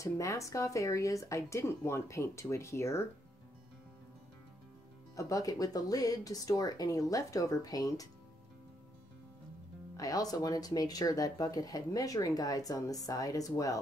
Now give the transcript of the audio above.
To mask off areas I didn't want paint to adhere, a bucket with a lid to store any leftover paint. I also wanted to make sure that bucket had measuring guides on the side as well.